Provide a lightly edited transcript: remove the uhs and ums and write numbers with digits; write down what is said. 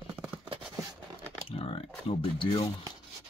All right, no big deal.